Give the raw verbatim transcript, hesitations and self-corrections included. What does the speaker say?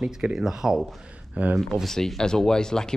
Need to get it in the hole. Um, obviously, as always, lacking.